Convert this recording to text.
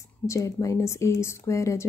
Z minus a square as.